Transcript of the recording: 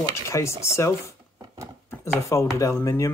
Watch case itself is a folded aluminium.